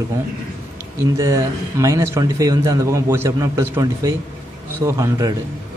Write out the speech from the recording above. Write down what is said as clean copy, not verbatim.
இருக்கும். இந்த -25 வந்து அந்த பக்கம் போச்சு அப்படின்னா +25, ஸோ 100.